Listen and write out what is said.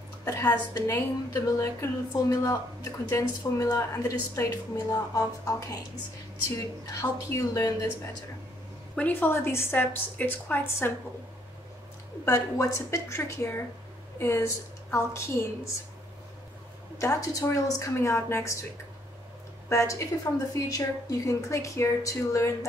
that has the name, the molecular formula, the condensed formula, and the displayed formula of alkanes to help you learn this better. When you follow these steps, it's quite simple. But what's a bit trickier is alkenes. That tutorial is coming out next week. But if you're from the future, you can click here to learn